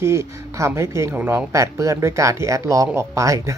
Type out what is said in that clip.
ที่ทำให้เพลงของน้องแปดเปื้อนด้วยการที่แอดร้องออกไปนะ